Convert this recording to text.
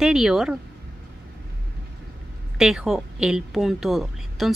Anterior tejo el punto doble. Entonces